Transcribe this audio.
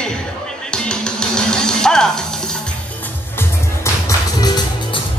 Voilà.